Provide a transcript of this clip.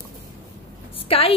Sky.